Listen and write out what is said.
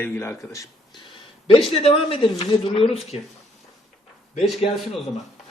Sevgili arkadaşım. 5 ile devam edelim. Niye duruyoruz ki? 5 gelsin o zaman.